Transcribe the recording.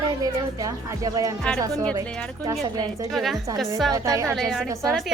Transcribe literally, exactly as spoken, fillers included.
राहिलेल्या होत्या आजाबाई आमच्या सासूबाई, अडकून घेतलंय, अडकून त्या घेतलंय. बघा सगळ्यांचं जेवण चालू आहे. कसं अवतार झालंय काही आज्यांचं कसं आणि परत.